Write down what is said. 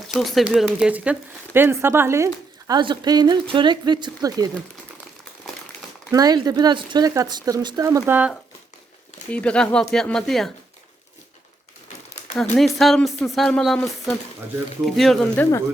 Çok seviyorum gerçekten. Ben sabahleyin azıcık peynir, çörek ve çıtlık yedim. Nail de birazcık çörek atıştırmıştı ama daha iyi bir kahvaltı yapmadı ya. Ha, ne sarmışsın, sarmalamışsın. Acayip soğuk. Gidiyordun değil mi?